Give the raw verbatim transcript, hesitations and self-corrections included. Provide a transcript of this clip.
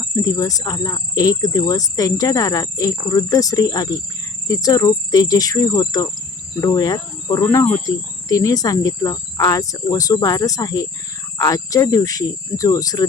दिवस आला. एक दिवस त्यांच्या दारात एक वृद्ध स्त्री आली. तिचं रूप तेजस्वी होतं, डोळ्यात करुणा होती. तिने सांगितलं, आज वसुबारस आहे. आजच्या दिवशी जो.